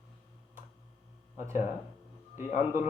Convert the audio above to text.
আচ্ছা, এই আন্দোলন।